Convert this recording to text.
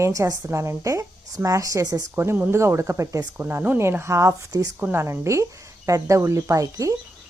ఏం చేస్తున్నానంటే స్మాష్ చేసేసుకొని ముందుగా ఉడకపెట్టేసుకున్నాను. నేను హాఫ్ తీసుకున్నానండి పెద్ద ఉల్లిపాయకి.